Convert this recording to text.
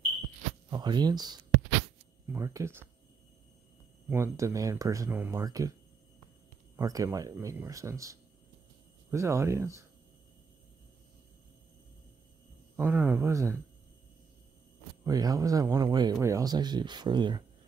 Audience? Market? Want demand personal market? Market might make more sense. Was it audience? Oh no, it wasn't. Wait, how was I one away? Wait, I was actually further.